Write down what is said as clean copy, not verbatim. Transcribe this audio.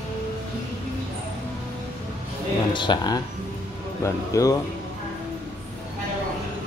Van xả, bồn chứa.